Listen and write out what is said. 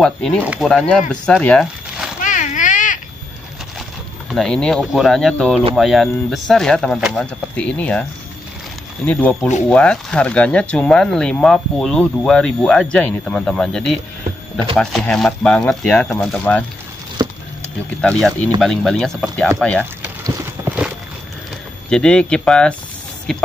Watt. Ini ukurannya besar ya. Nah, ini ukurannya tuh lumayan besar ya teman-teman, seperti ini ya. Ini 20 watt, harganya cuman 52.000 aja ini teman-teman. Jadi udah pasti hemat banget ya teman-teman. Yuk kita lihat ini baling-balingnya seperti apa ya. Jadi kipas